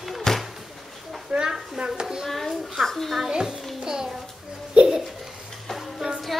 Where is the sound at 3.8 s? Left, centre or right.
Centre.